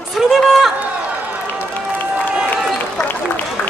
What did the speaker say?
それでは。